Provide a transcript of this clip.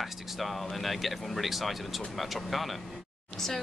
Style and get everyone really excited and talking about Tropicana. So